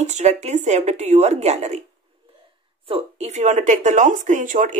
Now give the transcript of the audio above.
Directly saved to your gallery. So if you want to take the long screenshot,